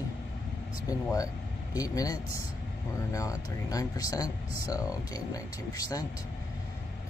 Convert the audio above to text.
It's been, what, 8 minutes? We're now at 39%, so gain 19%.